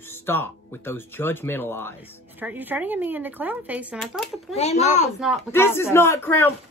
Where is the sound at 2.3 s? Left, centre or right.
Centre.